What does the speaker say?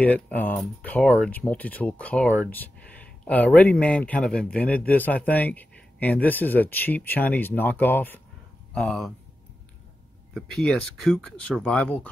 Get cards, multi-tool cards. Ready Man kind of invented this, I think, and this is a cheap Chinese knockoff. The pskook survival